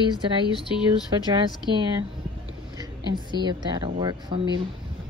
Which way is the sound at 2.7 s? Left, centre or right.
Centre.